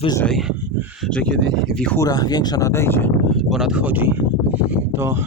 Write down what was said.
Wyżej, że kiedy wichura większa nadejdzie, bo nadchodzi, to